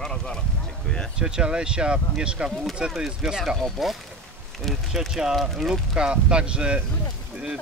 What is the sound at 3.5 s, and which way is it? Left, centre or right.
Speech, centre.